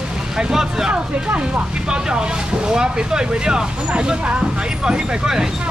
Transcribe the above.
海瓜子啊，一包就好吗？无啊，白带袂了啊。来一包100块来。